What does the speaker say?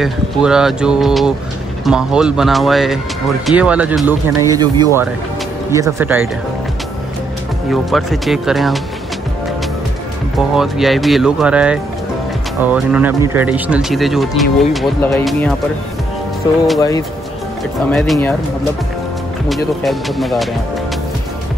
पूरा जो माहौल बना हुआ है और ये वाला जो लुक है ना, ये जो व्यू आ रहा है ये सबसे टाइट है। ये ऊपर से चेक करें आप, बहुत VIP ये लुक आ रहा है। और इन्होंने अपनी ट्रेडिशनल चीज़ें जो होती हैं वो भी बहुत लगाई हुई हैं यहाँ पर। So guys it's amazing यार, मतलब मुझे तो खैर बहुत मज़ा आ रहा है यहाँ पर।